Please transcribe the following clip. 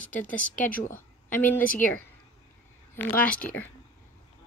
Did the schedule. I mean this year. And last year.